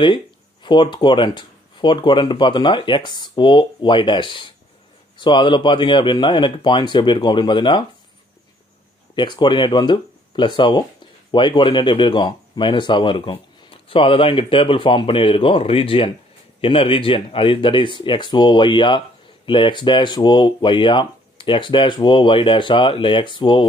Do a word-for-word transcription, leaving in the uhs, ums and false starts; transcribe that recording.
Fourth quadrant fourth quadrant பார்த்தோன்னா X O Y dash. So அதில் பார்த்தீங்க அப்படின்னா எனக்கு பாயிண்ட்ஸ் எப்படி இருக்கும் அப்படின்னு பார்த்தீங்கன்னா எக்ஸ் கோஆர்டினேட் வந்து ப்ளஸ் ஆகும், ஒய் கோஆர்டினேட் எப்படி இருக்கும், மைனஸ் ஆகவும் இருக்கும். ஸோ அதை தான் இங்கே டேபிள் ஃபார்ம் பண்ணி எழுதியிருக்கோம். ரீஜியன் என்ன ரீஜியன், அது that is X O ஒய்யா இல்லை எக்ஸ் டேஷ் ஓ ஒய்யா, எக்ஸ் டேஷ் ஓ ஒய் டேஷா இல்லை எக்ஸ் ஓ.